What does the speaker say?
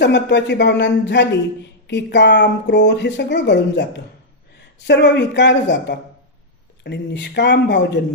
समत्वाची भावना झाली की काम, क्रोध हे सगळं गळून जातं, सर्व विकार जातात आणि निष्काम भाव जन्म.